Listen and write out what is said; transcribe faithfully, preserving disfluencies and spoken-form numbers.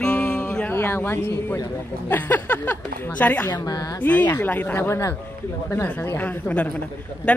Iya, Iya, wajib, wajib hukumnya. Makasih Syariah. Ya, Mbak. Syariah. Ih, lillahi ta'ala. Benar-benar. Benar syariah. Ah, benar-benar. Dan